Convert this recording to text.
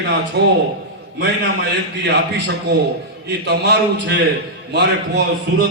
ના છો, મહિનામાં એક દી આપી શકો, એ તમારું છે. મારે સુરત.